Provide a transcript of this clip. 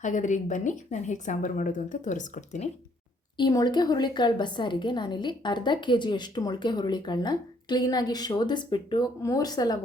ಹಾಗಾದರೆ ಈಗ ಬನ್ನಿ, ನಾನು ಹೇಗೆ ಸಾಂಬಾರು ಮಾಡೋದು ಅಂತ ತೋರಿಸ್ಕೊಡ್ತೀನಿ. ಈ ಮೊಳಕೆ ಹುರುಳಿಕಾಳು ಬಸ್ಸಾರಿಗೆ ನಾನಿಲ್ಲಿ ಅರ್ಧ ಕೆಜಿಯಷ್ಟು ಮೊಳಕೆ ಹುರುಳಿಕಾಳನ್ನ ಕ್ಲೀನಾಗಿ ಶೋಧಿಸ್ಬಿಟ್ಟು 3 ಸಲ.